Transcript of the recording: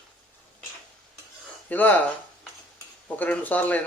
ఇలా ఒక 2 సార్లు అయినా.